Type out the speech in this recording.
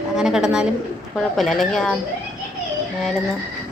അങ്ങനെ കിടന്നാലും കുഴപ്പമില്ല. അല്ലെങ്കിൽ ആ മേലെന്ന്.